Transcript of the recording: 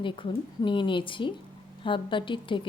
দেখুন, নিয়ে নিয়েছি হাফ বাটির থেকে।